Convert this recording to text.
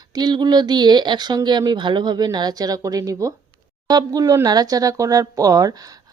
তিলগুলো দিয়ে একসঙ্গে আমি ভালোভাবে নাড়াচাড়া করে নিব। সবগুলো নাড়াচাড়া করার পর।